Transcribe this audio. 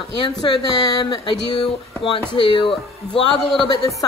Answer them. I do want to vlog a little bit this